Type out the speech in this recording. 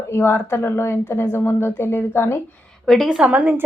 ఈ వార్తలలో ఎంత నిజముందో తెలియదు కానీ వీటికి సంబంధించిన.